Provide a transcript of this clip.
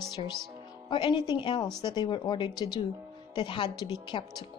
Or anything else that they were ordered to do that had to be kept.